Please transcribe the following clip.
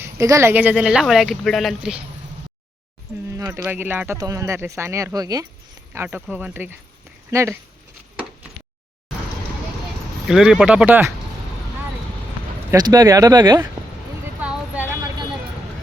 ಈಗ ಲಗೇಜ್ ಅದನ್ನೆಲ್ಲ ಒಳಗೆ ಇಟ್ಬಿಡೋಣಂತ್ರಿ. ನೋಡ್ರಿ, ಇವಾಗ ಇಲ್ಲಿ ಆಟೋ ತೊಗೊಂಬಂದಾರ್ರಿ ಸಾನಿಯಾರು. ಹೋಗಿ ಆಟೋಕ್ಕೆ ಹೋಗೋಣ್ರಿ ಈಗ, ನಡ್ರಿ. ಇಲ್ಲ ರೀ, ಪಟ ಪಟ. ಎಷ್ಟು ಬ್ಯಾಗ್? ಎರಡು ಬ್ಯಾಗ್?